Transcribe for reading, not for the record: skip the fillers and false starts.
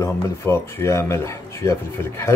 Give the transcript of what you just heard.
لهم من الفوق شوية ملح، شوية فلفل كحل.